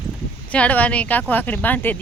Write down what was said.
ઝાડવાની કાકો આકડી બાંધી.